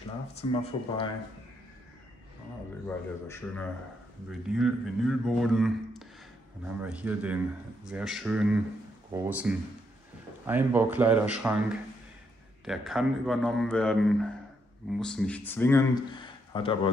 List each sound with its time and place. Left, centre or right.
0.3 s speech: centre
3.3 s speech: centre